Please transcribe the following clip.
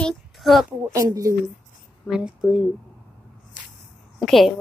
Pink, purple, and blue. Mine is blue. Okay.